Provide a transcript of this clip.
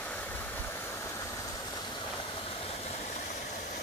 (no speech)